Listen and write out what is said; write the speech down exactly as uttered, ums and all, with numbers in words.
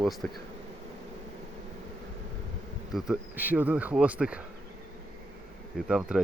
Хвостик. Тут ще один хвостик. І там третій.